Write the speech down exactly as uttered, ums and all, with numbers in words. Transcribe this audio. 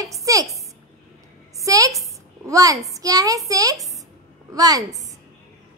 Six, six ones. क्या है? Six ones.